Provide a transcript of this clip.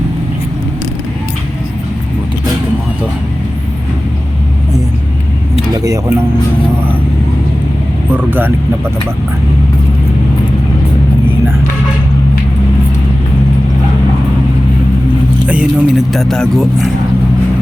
Buti pa itong mga to. Ayan. Naglagay ako ng organic na pataba kanina. Ayun o, may nagtatago.